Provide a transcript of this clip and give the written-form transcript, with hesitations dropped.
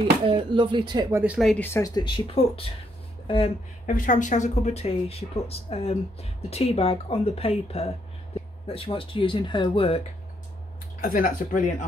A lovely tip where this lady says that she put, every time she has a cup of tea, she puts the tea bag on the paper that she wants to use in her work. I think that's a brilliant